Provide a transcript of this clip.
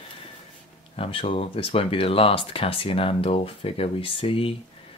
I'm sure this won't be the last Cassian Andor figure we see.